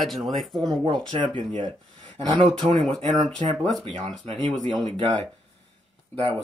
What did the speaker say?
Legend with a former world champion yet. And I know Tony was interim champ, but let's be honest, man. He was the only guy that was.